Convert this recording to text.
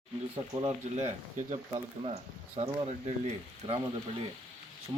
ದಿವಸ ಕೋಲಾರ ಜಿಲ್ಲೆ ಕೆಜಿಎಫ್ ತಾಲೂಕಿನ ಸರ್ವರೆಡ್ಡಿಹಳ್ಳಿ ಗ್ರಾಮದ ಬಳಿ.